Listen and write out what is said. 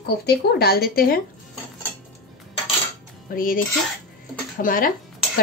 कोफ्ते को डाल देते हैं। और ये देखिए हमारा।